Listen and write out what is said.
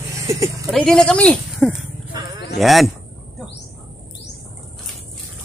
Ready na kami. Yan.